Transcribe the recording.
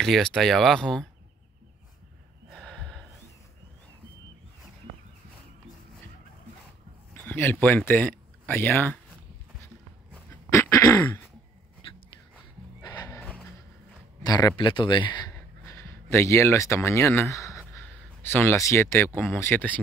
Río está ahí abajo. El puente allá. Está repleto de hielo esta mañana. Son las 7, como 7:50.